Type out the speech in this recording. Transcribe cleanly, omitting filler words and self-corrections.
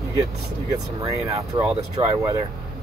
You get some rain after all this dry weather.